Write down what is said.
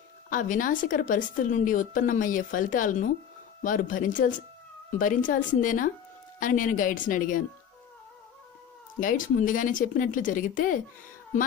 ఆ వినాశకర పరిస్థితుల నుండి ఉత్పన్నమయ్యే ఫలితాలను వారు భరించాల్సిందేనా అని నేను గైడ్స్ని అడిగాను. గైడ్స్ ముందుగానే చెప్పినట్లు జరిగితే.